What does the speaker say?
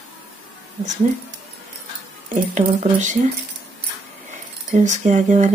इसमें एक double crochet, फिर उसके आगे वाले।